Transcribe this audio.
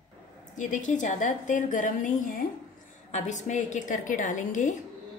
ये देखिए, ज़्यादा तेल गरम नहीं है। अब इसमें एक एक करके डालेंगे।